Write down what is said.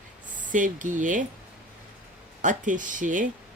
Sevgiyi, ateşi.